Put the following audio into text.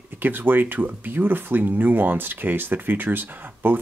It gives way to a beautifully nuanced case that features both